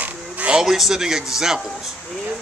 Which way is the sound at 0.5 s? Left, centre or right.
Centre.